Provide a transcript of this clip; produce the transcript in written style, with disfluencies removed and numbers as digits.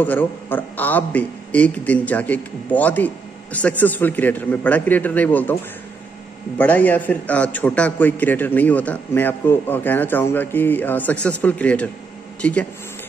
करो और आप भी एक दिन जाके एक बहुत ही सक्सेसफुल क्रिएटर, मैं बड़ा क्रिएटर नहीं बोलता हूँ, बड़ा या फिर छोटा कोई क्रिएटर नहीं होता, मैं आपको कहना चाहूँगा कि सक्सेसफुल क्रिएटर, ठीक है।